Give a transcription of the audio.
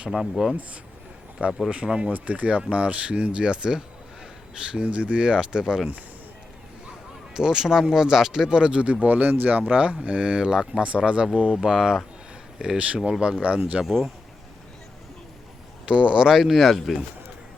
সুনামগঞ্জ, তারপরে সুনামগঞ্জ থেকে আপনার সিএনজি আছে, সিএনজি দিয়ে আসতে পারেন। তো সুনামগঞ্জ আসলে পরে যদি বলেন যে আমরা লাকমাছড়া যাব বা শিমল বাগান যাব, তো ওরাই নিয়ে আসবেন।